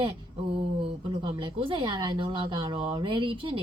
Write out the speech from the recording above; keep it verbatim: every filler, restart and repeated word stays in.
ဟိုဘယ်လိုခေါ်မလဲကိုးဆယ်ရာခိုင်နှုန်းလောက်ကတော့ ready ဖြစ်နေ။